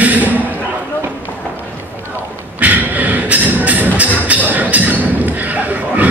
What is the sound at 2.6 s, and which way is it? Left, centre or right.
Music, right.